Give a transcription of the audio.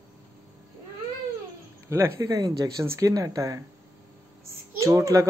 लगेगा injection, skin हटा है, चोट लगा।